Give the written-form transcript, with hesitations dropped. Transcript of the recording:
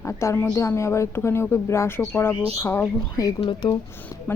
আর তার মধ্যে আমি আবার একটুখানি ওকে ব্রাশও করাবো, খাওয়াবো, এগুলো তো মানে।